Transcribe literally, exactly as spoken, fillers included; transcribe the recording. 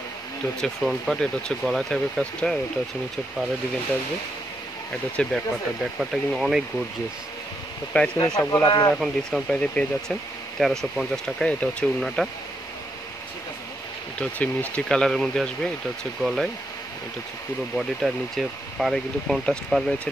এটা হচ্ছে front part, এটা হচ্ছে গলায় থাকবে কাজটা, আর এটা হচ্ছে নিচে পাড়ের ডিজাইনটা আসবে। এটা হচ্ছে ব্যাক পার্টটা, ব্যাক পার্টটা কিন্তু অনেক গর্জিয়াস। তো প্রাইস কিন্তু সবগুলো আপনারা এখন ডিসকাউন্ট প্রাইসে পেয়ে যাচ্ছেন তেরোশো পঞ্চাশ টাকায়। এটা হচ্ছে উন্নাটা, এটা হচ্ছে মিষ্টি কালারের মধ্যে আসবে। এটা হচ্ছে গলায়, এটা হচ্ছে পুরো বডিটার নিচে পাড়ে কিন্তু কন্ট্রাস্ট পাড় রয়েছে।